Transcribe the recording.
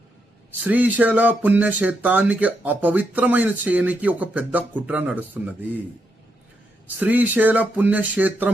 శ్రీశైల పుణ్యక్షేత్రానికి అపవిత్రమైన చేయనికి ఒక పెద్ద కుట్ర నడుస్తున్నది. శ్రీశైల పుణ్యక్షేత్రం.